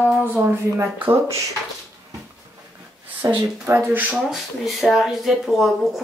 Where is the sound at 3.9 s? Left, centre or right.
Right.